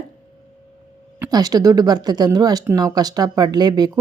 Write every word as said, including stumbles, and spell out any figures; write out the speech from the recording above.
ಅಷ್ಟು ದುಡ್ಡು ಬರ್ತೈತೆ ಅಂದರೂ ಅಷ್ಟು ನಾವು ಕಷ್ಟಪಡಲೇಬೇಕು.